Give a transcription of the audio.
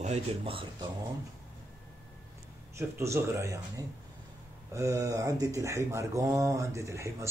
وهيدي المخرطة هون شفتوا صغرة يعني. عندي تلحيم ارجون، عندي تلحيم.